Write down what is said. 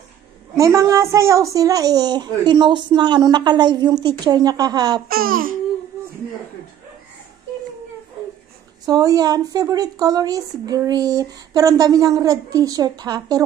May mga sayaw sila eh. Pinost na ano, naka-live yung teacher niya kahapon. So, yan. Favorite color is green. Pero ang dami niyang red t-shirt ha. Pero